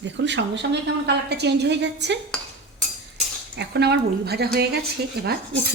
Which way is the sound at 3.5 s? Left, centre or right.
Right.